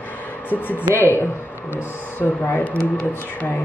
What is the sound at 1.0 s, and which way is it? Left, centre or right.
Speech, left.